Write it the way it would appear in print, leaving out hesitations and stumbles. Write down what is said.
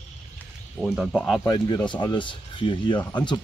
Und dann bearbeiten wir das alles für hier anzubauen.